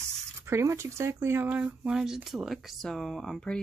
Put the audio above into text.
Pretty much exactly how I wanted it to look, so I'm pretty